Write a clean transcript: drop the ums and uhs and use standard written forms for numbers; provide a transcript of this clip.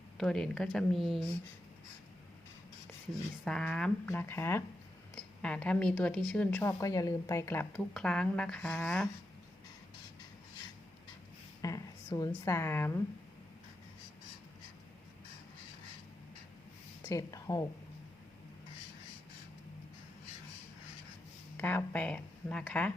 ตัวเด่นก็จะมี 43 นะคะ ถ้ามีตัวที่ชื่นชอบก็อย่าลืมไปกลับทุกครั้งนะคะ 03 76 98 นะคะ